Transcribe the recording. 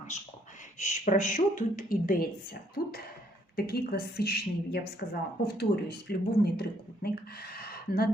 Про що тут йдеться? Тут такий класичний, я б сказала, повторюсь, любовний трикутник. На